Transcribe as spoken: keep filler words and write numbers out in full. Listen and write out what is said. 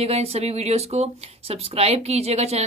इन सभी वीडियोस को, सब्सक्राइब कीजिएगा चैनल।